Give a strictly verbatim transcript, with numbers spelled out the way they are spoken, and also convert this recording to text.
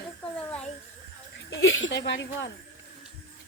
কোথায় বাড়ি বল।